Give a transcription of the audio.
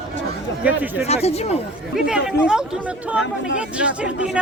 Yetiştirmek. Satıcı mı? Biberin olduğunu, tohumunu yetiştirdiğine.